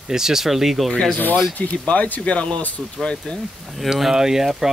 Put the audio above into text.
It's just for legal reasons. Casualty, he bites, you get a lawsuit, right? Eh? Eu, hein? Oh yeah, probably.